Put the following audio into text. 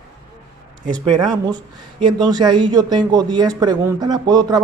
Esperamos y entonces ahí yo tengo 10 preguntas, la puedo trabajar.